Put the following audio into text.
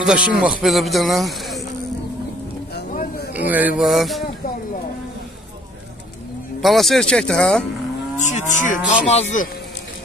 Qardaşım bax belə bir dənə nəyi var? Balası erkəkdir ha? Dişi, dişi, damazlı.